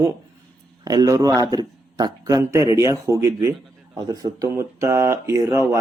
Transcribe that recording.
ಎಲ್ಲರೂ ಅದ್ರ ತಕ್ಕಂತೆ ರೆಡಿಯಾಗಿ ಹೋಗಿದ್ವಿ. ಅದ್ರ ಸುತ್ತಮುತ್ತ ಇರೋ.